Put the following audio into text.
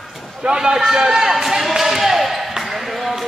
Kör Axel!